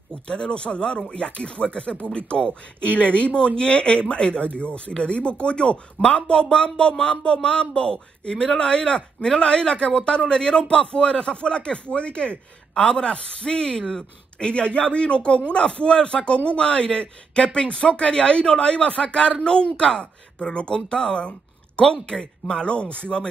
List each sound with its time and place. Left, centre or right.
0.1 s a man's voice: left